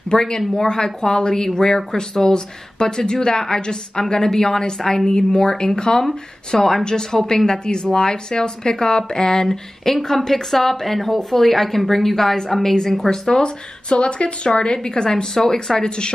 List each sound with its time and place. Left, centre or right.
0.1 s a woman's voice: left; by 12.4 s centre
13.3 s speech: left